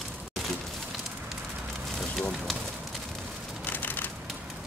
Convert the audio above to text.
That's what I'm talking about.